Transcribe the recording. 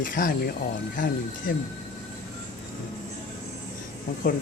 ข้างหนึ่งอ่อนข้างหนึ่งเข้ม บางคน